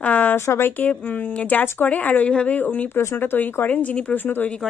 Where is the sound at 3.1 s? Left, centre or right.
Left.